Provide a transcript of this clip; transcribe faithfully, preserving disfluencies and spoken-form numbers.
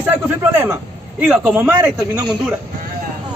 ¿Sabe cuál fue el problema? Iba como Mara y terminó en Honduras.